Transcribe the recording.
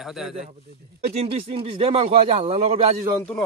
দে। 3 pitch 3 pitch দে মাংস, আজি হাল্লা নকৰবি, আজি জন্তু।